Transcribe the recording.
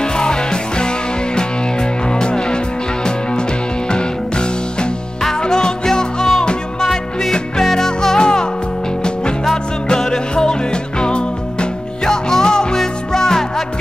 Heart of stone. All right. Out on your own, you might be better off without somebody holding on. You're always right. I